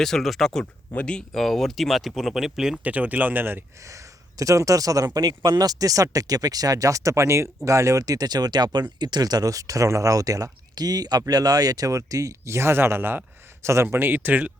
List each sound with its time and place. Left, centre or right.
0.0 s speech: centre
0.6 s speech: centre
1.3 s speech: centre
2.8 s speech: centre
3.8 s speech: right